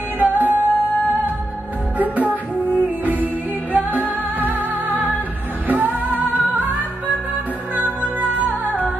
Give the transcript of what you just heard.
Ng katahimikan. Bawat patak ng ulan.